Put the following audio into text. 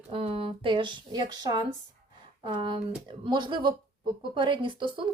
Теж як шанс. Можливо, попередні стосунки.